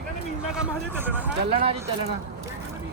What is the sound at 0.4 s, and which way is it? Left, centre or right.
Speech, centre.